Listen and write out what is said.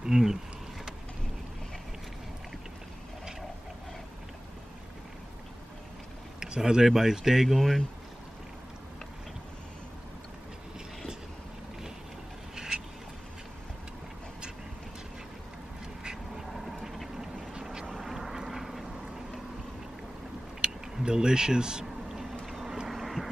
So how's everybody's day going? Delicious.